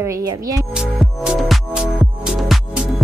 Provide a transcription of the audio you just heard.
Veía bien.